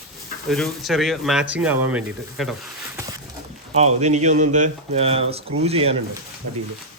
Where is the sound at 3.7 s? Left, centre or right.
Right.